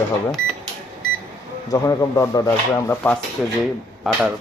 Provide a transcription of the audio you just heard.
হবে। যখন এরকম ডট ডট আসবে আমরা 5 কেজি আটার।